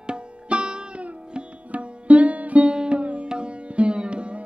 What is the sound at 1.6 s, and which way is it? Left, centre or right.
Music, right.